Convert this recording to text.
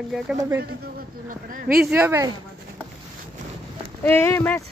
गया कड़ा बेटी। 20 रुपए। ए, मैच।